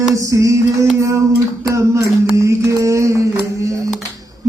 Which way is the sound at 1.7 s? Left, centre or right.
Right.